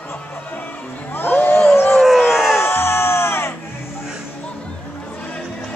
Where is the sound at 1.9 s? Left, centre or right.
Centre.